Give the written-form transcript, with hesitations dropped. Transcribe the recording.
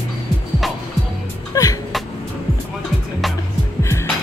Oh, 110 pounds.